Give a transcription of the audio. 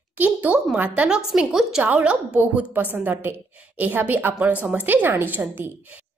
କିନ୍ତୁ ମାତା ଲକ୍ଷ୍ମୀଙ୍କୁ ଚାଉଳ ବହୁତ ପସନ୍ଦ ଅଟେ, ଏହା ବି ଆପଣ ସମସ୍ତେ ଜାଣିଛନ୍ତି।